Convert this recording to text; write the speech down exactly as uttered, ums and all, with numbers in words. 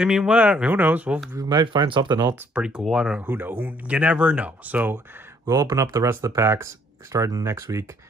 I mean, what? Who knows? We'll, we might find something else pretty cool. I don't know. Who knows? You never know. So we'll open up the rest of the packs starting next week.